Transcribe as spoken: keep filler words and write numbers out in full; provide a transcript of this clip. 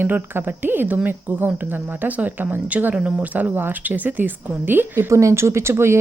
Road కాబట్టి దుమ్ము ఎక్కువగా ఉంటుందన్నమాట. సో ఇట్లా మంచిగా రెండు మూడు సార్లు వాష్ చేసి తీసుకోండి. ఇప్పుడు నేను చూపించబోయే.